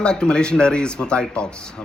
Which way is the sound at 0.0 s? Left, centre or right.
Left.